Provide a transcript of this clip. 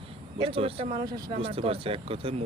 এরকম একটা মানুষ আসলে আমার বুঝতে পারছি। এক কথায়।